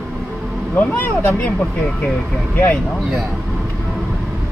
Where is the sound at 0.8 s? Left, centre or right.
Left.